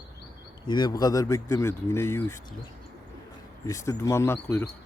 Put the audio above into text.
Yine bu kadar beklemiyordum. Yine iyi uçtular. Birisi de dumanlı kuyruk.